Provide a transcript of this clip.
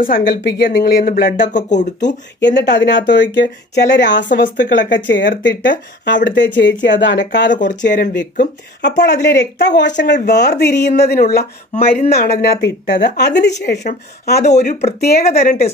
സങ്കല്പിക്കുക, നിങ്ങൾ ചെന്ന് ബ്ലഡൊക്കെ കൊടുത്തു, എന്നിട്ട് അതിനകത്തേക്ക് ചില രാസവസ്തുക്കളൊക്കെ ചേർത്തിട്ട് അവിടുത്തെ ചേച്ചി അത് അനക്കാതെ കുറച്ചു നേരം വെക്കും. അപ്പോൾ അതിലെ രക്തകോശങ്ങൾ വേർതിരിയുന്നതിനുള്ള മരുന്നാണ് അതിനകത്ത് ഇട്ടത്. അതിനുശേഷം അത് ഒരു പ്രത്യേക തരം ടെസ്റ്റ്